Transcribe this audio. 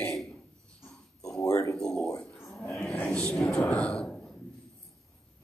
The word of the Lord. Thanks be to God.